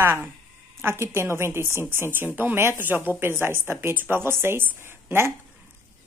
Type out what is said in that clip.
Aqui tem 95 centímetros, 1 metro, já vou pesar esse tapete pra vocês, né?